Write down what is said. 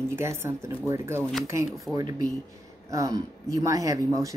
You got something to where to go, and you can't afford to be, you might have emotions.